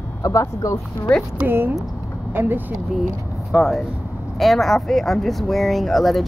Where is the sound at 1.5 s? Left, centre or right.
Right.